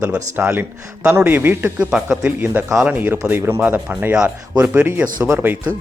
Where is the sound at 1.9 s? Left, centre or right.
Centre.